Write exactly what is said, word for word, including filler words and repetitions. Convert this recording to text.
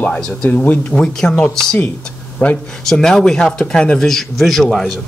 It. We, we cannot see it, right? So now we have to kind of vis- visualize it.